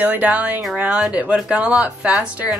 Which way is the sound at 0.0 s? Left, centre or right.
Right.